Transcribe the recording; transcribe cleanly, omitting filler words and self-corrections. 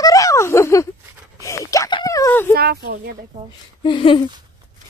कर रहे हो? क्या कर रहे हो? साफ हो गया देखो।